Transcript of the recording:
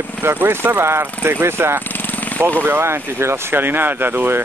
Da questa parte, questa poco più avanti c'è la scalinata dove